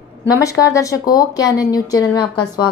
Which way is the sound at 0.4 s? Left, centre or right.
Centre.